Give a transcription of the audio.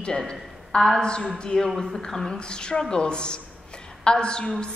As you deal with the coming struggles, as you